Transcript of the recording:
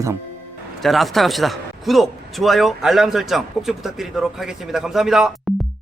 3. 자, 랍스타 갑시다. 구독, 좋아요, 알람 설정 꼭 좀 부탁드리도록 하겠습니다. 감사합니다.